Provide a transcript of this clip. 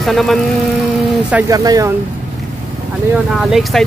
Sa naman sidecar na yon, ano yon, Lakeside.